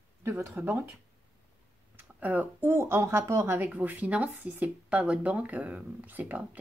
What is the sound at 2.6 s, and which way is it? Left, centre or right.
Speech, right.